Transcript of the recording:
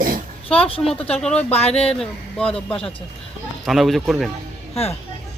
সব সময় অত্যাচার করে, ওই বাইরের বদ অভ্যাস আছে। থানা অভিযোগ করবেন? হ্যাঁ।